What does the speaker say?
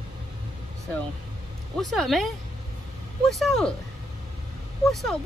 So, what's up, man? What's up? What's up?